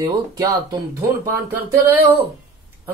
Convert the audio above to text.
हो, क्या तुम धूम्रपान करते रहे हो?